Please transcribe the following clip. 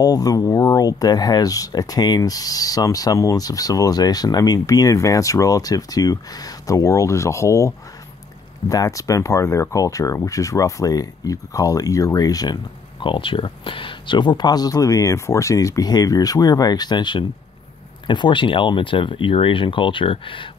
All the world that has attained some semblance of civilization, I mean, being advanced relative to the world as a whole, that's been part of their culture, which is roughly, you could call it Eurasian culture. So if we're positively enforcing these behaviors, we are by extension enforcing elements of Eurasian culture.